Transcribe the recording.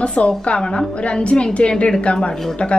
സോക്കാവണം. ഒരു 5 മിനിറ്റ് കഴിഞ്ഞിട്ട് എടുക്കാൻ പാടുള്ളൂ കേട്ടോ.